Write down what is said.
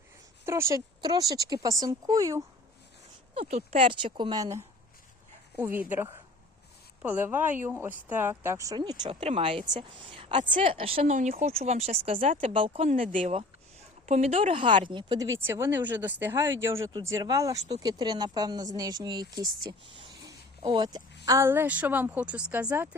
Трошечки пасинкую. Ну, тут перчик у мене у відрах. Поливаю ось так, так що нічого, тримається. А це, шановні, хочу вам ще сказати, балкон не диво. Помідори гарні, подивіться, вони вже достигають, я вже тут зірвала штуки три, напевно, з нижньої кісті. От. Але що вам хочу сказати,